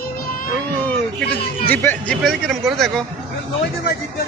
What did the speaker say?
ও, কিন্তু জিপে জিপে কিরম করে দেখো।